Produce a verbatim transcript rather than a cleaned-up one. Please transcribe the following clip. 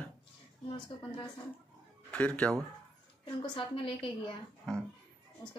उम्र उसको पंद्रह साल। फिर क्या हुआ? फिर उनको साथ में लेके गया। हाँ। उसके।